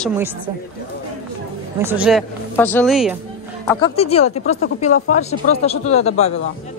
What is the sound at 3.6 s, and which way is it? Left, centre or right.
Speech, centre.